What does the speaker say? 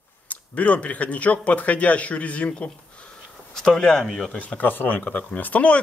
Берем переходничок, подходящую резинку, вставляем ее, то есть на как раз ровненько так у меня становится.